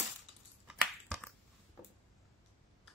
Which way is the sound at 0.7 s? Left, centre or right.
Centre.